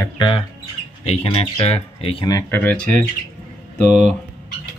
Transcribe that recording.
একটা, এইখানে একটা, এইখানে একটা রয়েছে। তো।